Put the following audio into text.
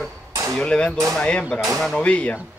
Si yo le vendo una hembra, una novilla,